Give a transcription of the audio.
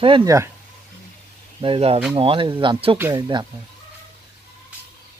Thế nhỉ. Bây giờ mới ngó thì giàn trúc này đẹp.